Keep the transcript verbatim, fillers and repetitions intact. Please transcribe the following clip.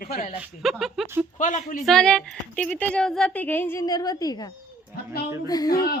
खोलायला लागते, खोला खोली. सोन्या, ती बी त्याच्यावर जाते का? इंजिनियर होती का? हात लावू नको.